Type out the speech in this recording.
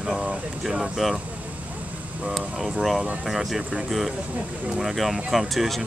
Get a little better. Overall, I think I did pretty good. When I got on my competition.